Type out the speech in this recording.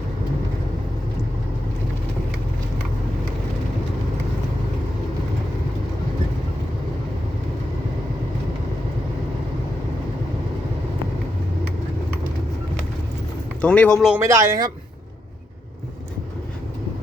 ตรงนี้ผมลงไม่ได้นะครับ